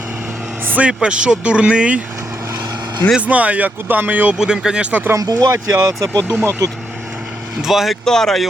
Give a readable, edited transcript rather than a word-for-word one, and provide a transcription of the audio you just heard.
Сипе, що дурний. Не знаю я, куди ми його будемо, звісно, трамбувати. Я це подумав, тут 2 гектара його.